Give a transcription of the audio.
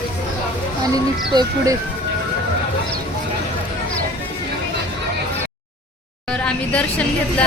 आणि निघतोय पुढे. तर आम्ही दर्शन घेतलं.